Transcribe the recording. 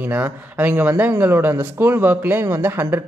அவங்க வந்து அவங்களோட அந்த ஸ்கூல் ஒர்க்லேயே அவங்க வந்து 100.